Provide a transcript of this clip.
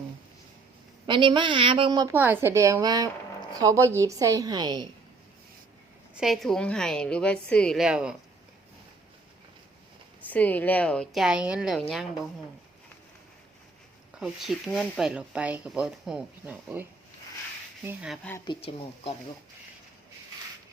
บัดนี้มาหาเบิ่งบ่พ้อแสดงว่าเขาบ่หยิบใส่ให้ ใส่ถุงให้หรือว่าซื้อแล้ว ซื้อแล้วจ่ายเงินแล้วยังบ่ฮู้ เขาคิดเงินไปแล้วไปก็บ่ฮู้พี่น้อง โอ้ย นี่หาผ้าปิดจมูกก่อนลูก